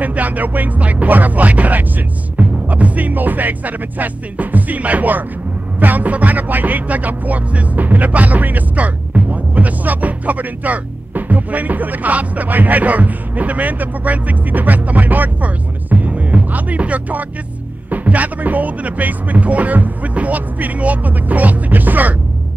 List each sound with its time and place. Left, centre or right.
0.0 s speech: right